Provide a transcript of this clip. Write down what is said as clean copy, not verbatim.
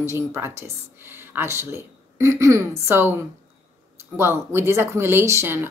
Practice, actually. So, well, with this accumulation